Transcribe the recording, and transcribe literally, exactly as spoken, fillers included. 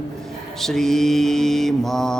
Shri.